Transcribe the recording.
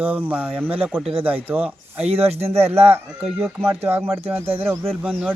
MLA ಕೊಟ್ಟಿರೋದಾಯಿತು. 5 ವರ್ಷದಿಂದ ಎಲ್ಲ ಕೈಯೋಕ್ ಮಾಡ್ತೀವಿ, ಆಗ ಮಾಡ್ತೀವಿ ಅಂತ ಇದ್ದರೆ ಒಬ್ರು ಇಲ್ಲಿ ಬಂದು ನೋಡಿ.